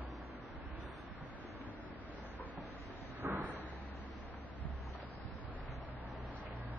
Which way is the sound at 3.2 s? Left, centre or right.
Right.